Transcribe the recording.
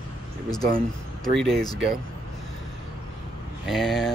It was done 3 days ago. And